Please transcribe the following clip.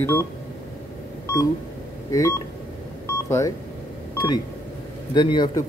0 2 8 5 3. Then you have to